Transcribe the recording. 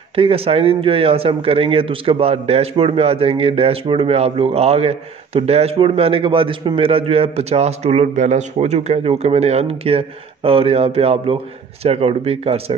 ठीक है, sign in जो है यहाँ से हम करेंगे तो उसके बाद डैशबोर्ड में आ जाएंगे। डैशबोर्ड में आप लोग आ गए तो डैशबोर्ड में आने के बाद इसमें मेरा जो है $50 बैलेंस हो चुका है जो कि मैंने अर्न किया है, और यहाँ पे आप लोग चेकआउट भी कर सकते।